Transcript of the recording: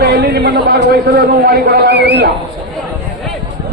ನಿಮ್ಮನ್ನು ಭಾಗವಹಿಸಲು ಅನುವು ಮಾಡಿಕೊಡಲಾಗುವುದಿಲ್ಲ.